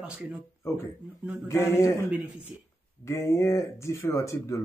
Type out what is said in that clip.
Paske nou ta renmen tout moun benefisye. Genyen diferan tip de.